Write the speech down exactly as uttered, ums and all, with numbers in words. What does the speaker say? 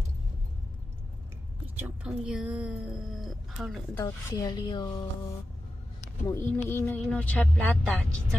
Trong phong dư họ lượng đầu tiên liều một ít nó ít nó ít nó chắp lá tả chỉ.